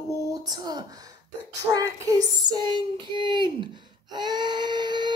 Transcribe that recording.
Water. The track is sinking.